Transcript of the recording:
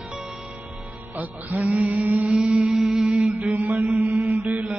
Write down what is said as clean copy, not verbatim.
अखंड मंडल।